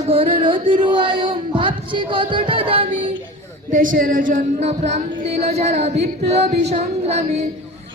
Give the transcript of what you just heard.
রোদ্রু I'm ভাবছি কতটা দামি, দেশের জন্য প্রাণ দিল যারা বিপ্লবী সংগ্রামী।